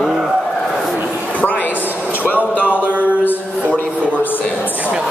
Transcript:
Price, $12.44.